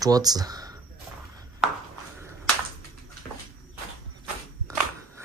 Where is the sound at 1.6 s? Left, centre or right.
Centre.